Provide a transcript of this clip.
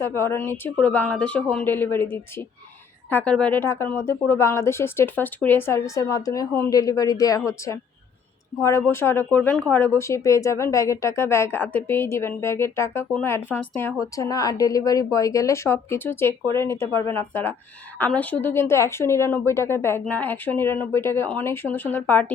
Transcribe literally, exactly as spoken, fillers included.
Order নিচ্ছি, পুরো বাংলাদেশে হোম ডেলিভারি দিচ্ছি। ঢাকার বাইরে, ঢাকার মধ্যে পুরো বাংলাদেশে stayed fast courier সার্ভিসের মাধ্যমে হোম ডেলিভারি দেওয়া হচ্ছে। ঘরে বসে অর্ডার করবেন, ঘরে বসেই পেয়ে যাবেন। ব্যাগের টাকা ব্যাগ হাতে পেয়েই দিবেন। ব্যাগের টাকা কোনো অ্যাডভান্স নেওয়া হচ্ছে না। আর ডেলিভারি বয় গেলে সব কিছু চেক করে নিতে পারবেন আপনারা। আমরা শুধু কিন্তু একশো নিরানব্বই টাকায় ব্যাগ না, একশো নিরানব্বই টাকায় অনেক সুন্দর সুন্দর পার্টি।